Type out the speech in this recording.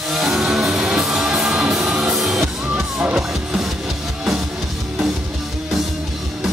All right.